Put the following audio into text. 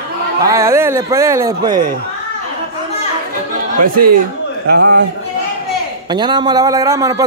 Ay, dele, pues, dele, pues. Pues sí, ajá. Mañana vamos a lavar la grama, no pasa.